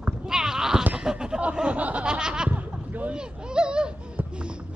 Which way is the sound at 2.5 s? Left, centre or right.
Right.